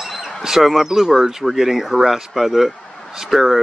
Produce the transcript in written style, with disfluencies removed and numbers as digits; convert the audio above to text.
So my bluebirds were getting harassed by the sparrows.